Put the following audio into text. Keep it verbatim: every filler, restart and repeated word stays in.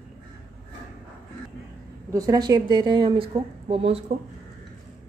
दूसरा शेप दे रहे हैं हम इसको, मोमोज़ को।